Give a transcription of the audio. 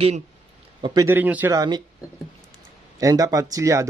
O pwede rin yung ceramic. And dapat silyado.